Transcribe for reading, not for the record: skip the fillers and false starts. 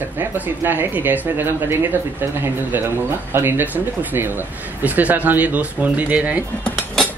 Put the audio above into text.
सकते हैं। बस इतना है कि गैस में गर्म करेंगे तो पीतल का हैंडल गर्म होगा और इंडक्शन पे कुछ नहीं होगा। इसके साथ हम ये 2 स्पून भी दे रहे हैं।